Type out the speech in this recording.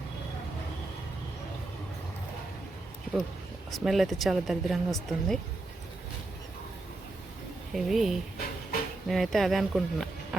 Smell అయితే చాలా దరిద్రంగా వస్తుంది. ఇవి నేనైతే అదే అనుకుంటున్నా.